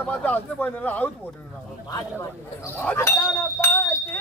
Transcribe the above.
பார்த்தா அசந்து போய் நல்லா அவுத்து போட்டு. அதான பார்த்து.